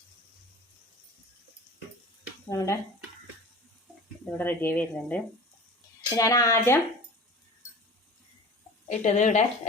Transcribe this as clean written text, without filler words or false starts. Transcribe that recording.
നമ്മുടെ ഇവിടെ റെഡിയായി വരുന്നുണ്ട്. ഞാൻ ആദ്യം ഇട്ടത് ഇവിടെ.